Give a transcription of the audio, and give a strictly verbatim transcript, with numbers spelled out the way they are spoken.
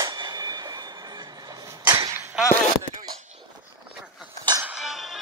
Hallelujah.